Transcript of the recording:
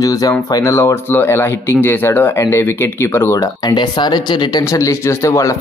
చూసాం final overs లో ఎలా హిట్టింగ్ చేశాడో, and wicket keeper కూడా. And SRH retention list చూస్తే వాళ్ళ